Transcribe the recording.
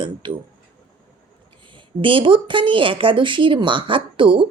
দেবোত্থানী একাদশীর মাহাত্ম্য।